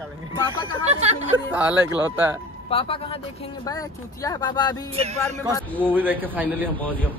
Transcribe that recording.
पापा कहाँ देखेंगे? साला इकलौता है। पापा कहाँ देखेंगे भाई, चूतिया है बाबा। अभी एक बार में मूवी देख के फाइनली हम पहुंच गए।